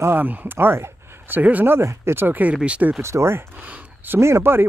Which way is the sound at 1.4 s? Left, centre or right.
Right.